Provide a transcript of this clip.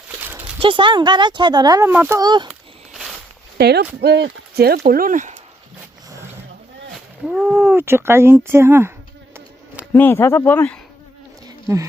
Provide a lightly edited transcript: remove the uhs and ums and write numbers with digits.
Chứ sáng cái đó chạy到đó là mà tôi để nó chỉ nó bù luôn nè. Chú cái gì chứ ha. Mẹ tháo tháo bố mà.